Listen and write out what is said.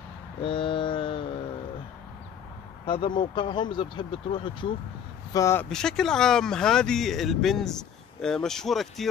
هذا موقعهم إذا بتحب تروح وتشوف. فبشكل عام هذه ال bins مشهورة كتير.